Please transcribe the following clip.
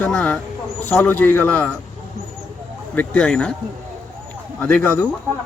Solve చేయగల వ్యక్తి ఆయన. అదే కాదు,